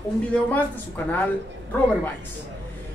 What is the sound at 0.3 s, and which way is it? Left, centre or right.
Speech, centre.